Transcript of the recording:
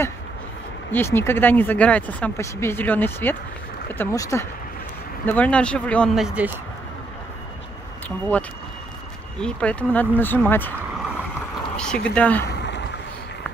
Здесь никогда не загорается сам по себе зеленый свет, потому что довольно оживленно здесь. Вот. И поэтому надо нажимать всегда.